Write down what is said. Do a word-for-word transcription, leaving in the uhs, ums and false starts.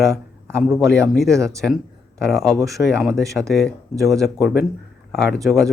আম্রপালি আম নিতে যাচ্ছেন তারা অবশ্যই আমাদের সাথে যোগাযোগ করবেন। আর যোগাযোগ।